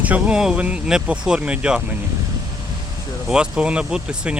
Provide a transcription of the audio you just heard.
Чому ви не по формі одягнені? У вас повинна бути синя.